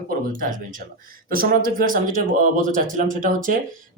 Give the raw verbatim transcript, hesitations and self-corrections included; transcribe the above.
পরবর্তীতে আসবে ইনশাল্লাহ। তো সম্মানিত ভিউয়ার্স, আমি যেটা বলতে চাচ্ছিলাম সেটা হচ্ছে।